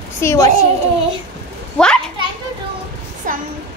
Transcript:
See what she's doing. What? I'm trying to do some.